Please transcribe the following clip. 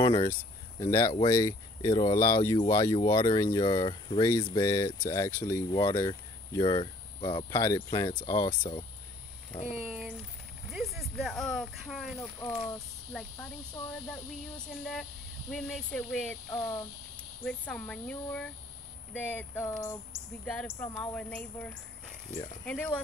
Corners, and that way it'll allow you, while you're watering your raised bed, to actually water your potted plants also. And this is the kind of like potting soil that we use in there. We mix it with some manure that we got it from our neighbor. Yeah. And it was